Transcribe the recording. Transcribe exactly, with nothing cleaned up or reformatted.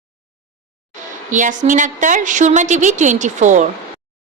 Yasmin Akter, Surma TV twenty four.